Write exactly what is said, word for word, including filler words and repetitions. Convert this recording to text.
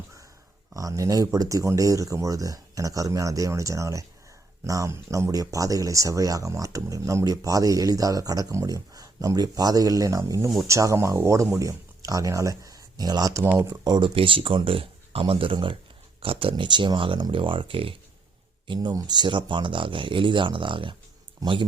நினைவுபடுத்தி கொண்டே இருக்கும் பொழுது, எனக்கு அருமையான தேவனுடைய ஜனங்களே, நாம் நம்முடைய பாதைகளை செவ்வையாக மாற்ற முடியும். நம்முடைய பாதையை எளிதாக கடக்க முடியும். நம்முடைய பாதைகளிலே நாம் இன்னும் உற்சாகமாக ஓட முடியும். ஆகையினால நீங்கள் ஆத்மாவோடு பேசிக்கொண்டு அமர்ந்திருங்கள். கர்த்தர் நிச்சயமாக நம்முடைய வாழ்க்கையை இன்னும் சிறப்பானதாக, எளிதானதாக, மகிமை.